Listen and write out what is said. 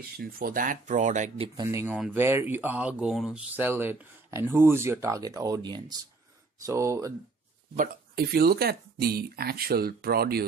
For that product depending on where you are going to sell it and who is your target audience. So, but if you look at the actual produce.